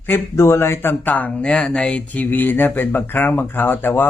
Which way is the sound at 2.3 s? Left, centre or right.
Left.